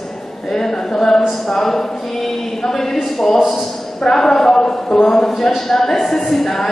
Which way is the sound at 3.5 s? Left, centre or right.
Centre.